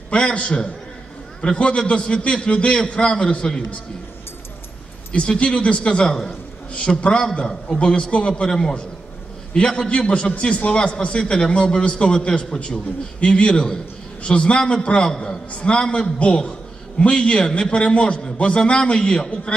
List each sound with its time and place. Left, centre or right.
0.1 s a man's voice: left
5.1 s a man's voice: left
8.5 s a man's voice: centre
15.0 s a man's voice: centre